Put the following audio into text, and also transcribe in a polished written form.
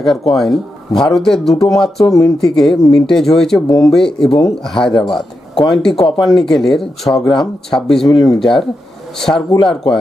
টাকার কয়েন। ভারতের দুটো মাত্র মিন্ট থেকে মিন্টেজ হয়েছে, বোম্বে এবং হায়দ্রাবাদ। কয়েনটি কপার নিকেলের, 6 গ্রাম, 26 millimetre, circular coin.